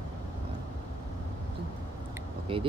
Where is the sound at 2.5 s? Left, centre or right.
Centre.